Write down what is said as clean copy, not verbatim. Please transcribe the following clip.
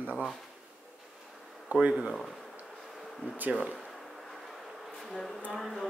दबाओ, कोई भी दबाओ, नीचे वाला।